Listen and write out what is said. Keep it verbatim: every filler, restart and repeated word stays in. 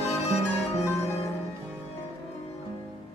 (no speech)